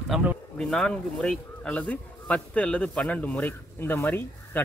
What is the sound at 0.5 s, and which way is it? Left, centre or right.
A man's voice, centre.